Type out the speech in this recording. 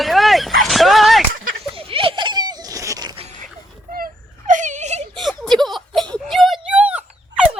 જો જો જો.